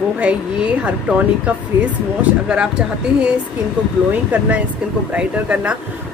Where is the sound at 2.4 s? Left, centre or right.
Centre.